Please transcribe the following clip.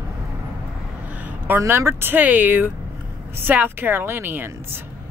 Or number two, South Carolinians.